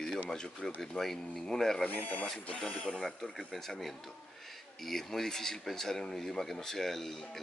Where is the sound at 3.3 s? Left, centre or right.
Centre.